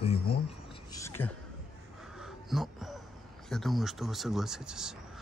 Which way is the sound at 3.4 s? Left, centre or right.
Centre.